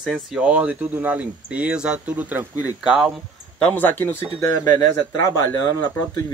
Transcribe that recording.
Sense ordem, tudo na limpeza, tudo tranquilo e calmo. Estamos aqui no sítio da Ebenezer trabalhando na produtividade.